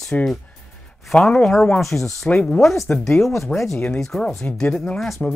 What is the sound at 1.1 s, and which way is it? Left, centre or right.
Speech, centre.